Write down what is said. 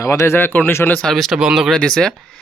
আমাদের এই জায়গায় কন্ডিশনের সার্ভিসটা বন্ধ করে দিছে।